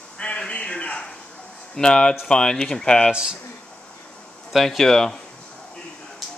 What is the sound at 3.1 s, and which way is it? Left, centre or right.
Speech, centre.